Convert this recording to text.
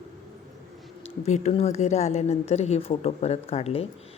भेटून वगैरे आल्यानंतर हे फोटो परत काढले.